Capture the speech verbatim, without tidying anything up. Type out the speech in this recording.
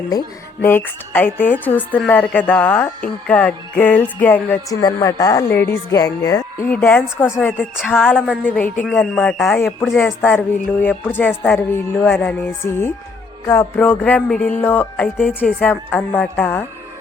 Next అయితే చూస్తున్నారు కదా, ఇంకా గర్ల్స్ గ్యాంగ్ వచ్చిందనమాట, లేడీస్ గ్యాంగ్. ఈ డ్యాన్స్ కోసం అయితే చాలా మంది వెయిటింగ్ అన్నమాట, ఎప్పుడు చేస్తారు వీళ్ళు, ఎప్పుడు చేస్తారు వీళ్ళు అని అనేసి. ఇంకా ప్రోగ్రామ్ మిడిల్లో అయితే చేసాం అన్నమాట.